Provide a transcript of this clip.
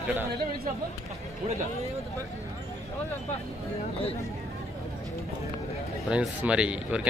ఇక్కడ ఫ్రెండ్స్ మరి ఎవరికైనా.